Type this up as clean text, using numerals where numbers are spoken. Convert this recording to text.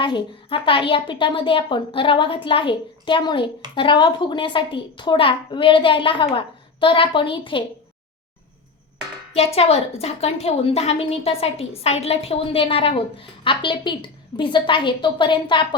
आहे. आता या पिठामध्ये आपण रवा घातला आहे, त्यामुळे रवा फुगण्यासाठी थोडा वेळ द्यायला हवा. तर आपण इथे याच्यावर झाकण ठेवून 10 मिनिटासाठी साईडला ठेवून देणार आहोत. आपले पीठ भिजत आहे तोपर्यंत आपण.